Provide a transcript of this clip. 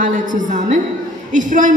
Alle zusammen. Ich freue